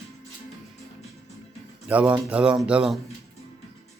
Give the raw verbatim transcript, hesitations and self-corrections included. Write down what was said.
Devam, devam, devam.